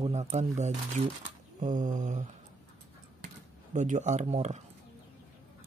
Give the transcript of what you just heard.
Menggunakan baju armor.